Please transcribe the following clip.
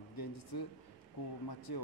現実、こう街を。